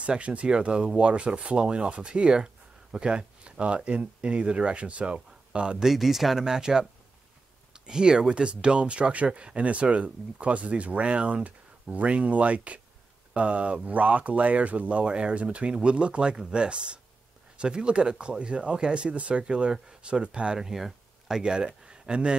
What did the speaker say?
Sections here, the water sort of flowing off of here, okay, in either direction. So these kind of match up here with this dome structure, and it sort of causes these round ring-like rock layers with lower areas in between. Would look like this. So if you look at it, you say, okay, I see the circular sort of pattern here. I get it. And then